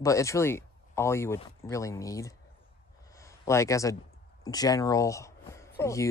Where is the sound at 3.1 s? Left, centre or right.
Centre.